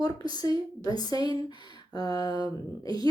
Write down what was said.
Корпуси, басейн.